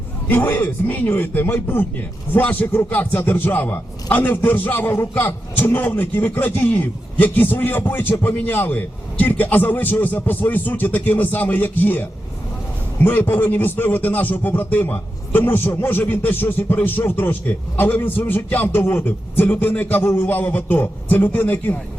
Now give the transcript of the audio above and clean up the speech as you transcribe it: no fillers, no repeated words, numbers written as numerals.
І ви змінюєте майбутнє. В ваших руках ця держава, а не в держава в руках чиновників і крадіїв, які свої обличчя поміняли, тільки а залишилися по своїй суті такими самими, як є. Ми повинні відстоювати нашого побратима, тому що, може, він десь щось і перейшов трошки, але він своїм життям доводив. Це людина, яка воювала в АТО, це людина, яка